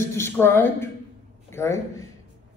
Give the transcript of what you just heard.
Described, okay?